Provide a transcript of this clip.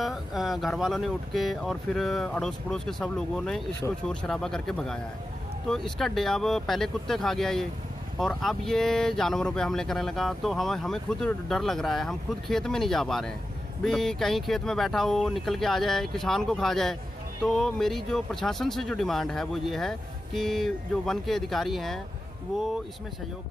घर वालों ने उठ के और फिर अड़ोस पड़ोस के सब लोगों ने इसको शोर शराबा करके भगाया है। तो इसका अब पहले कुत्ते खा गया ये और अब ये जानवरों पे हमले करने लगा, तो हमें खुद डर लग रहा है। हम खुद खेत में नहीं जा पा रहे हैं भी, कहीं खेत में बैठा हो निकल के आ जाए, किसान को खा जाए। तो मेरी जो प्रशासन से जो डिमांड है वो ये है कि जो वन के अधिकारी हैं वो इसमें सहयोग।